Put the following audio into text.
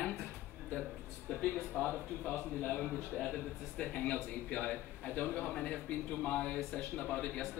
And the biggest part of 2011, which they added, is the Hangouts API. I don't know how many have been to my session about it yesterday.